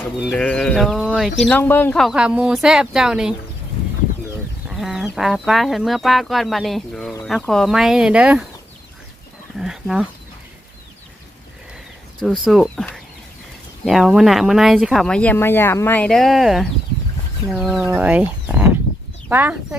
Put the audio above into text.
ขอบคุณเด้อ โดยกินลองเบิ้งข้าวขาหมูแซ่บเจ้านี่ โดย ป้าป้าฉันเมื่อป้าก่อนบัดนี้ โดย เอาขอไม้หน่อยเด้อ เนาะ สู้ๆเดี๋ยวมื้อหน้ามื้อในสิเข้ามาเยี่ยมมายามใหม่เด้อ โดยป้า ป้า